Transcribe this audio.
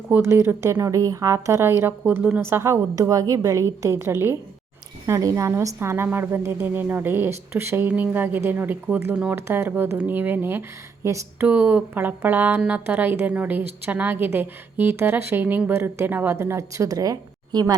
ಕೂದಲು ಇರುತ್ತೆ ನೋಡಿ, ಆ ಥರ ಇರೋ ಕೂದಲು ಸಹ ಉದ್ದವಾಗಿ ಬೆಳೆಯುತ್ತೆ ಇದರಲ್ಲಿ. ನೋಡಿ, ನಾನು ಸ್ನಾನ ಮಾಡಿ ಬಂದಿದ್ದೀನಿ ನೋಡಿ, ಎಷ್ಟು ಶೈನಿಂಗ್ ಆಗಿದೆ ನೋಡಿ ಕೂದಲು. ನೋಡ್ತಾ ಇರ್ಬೋದು ನೀವೇನೆ, ಎಷ್ಟು ಪಳಪಳ ಅನ್ನೋ ಥರ ಇದೆ ನೋಡಿ, ಎಷ್ಟು ಚೆನ್ನಾಗಿದೆ. ಈ ಥರ ಶೈನಿಂಗ್ ಬರುತ್ತೆ ನಾವು ಅದನ್ನು ಹಚ್ಚಿದ್ರೆ. ಈ.